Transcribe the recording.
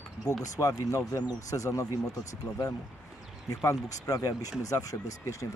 Błogosławi nowemu sezonowi motocyklowemu. Niech Pan Bóg sprawia, abyśmy zawsze bezpiecznie